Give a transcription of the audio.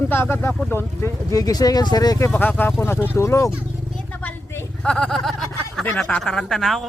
Punta agad ako doon, gigisingin si Ricky, baka ako natutulog. Liit na balde. Hindi, natataranta na ako.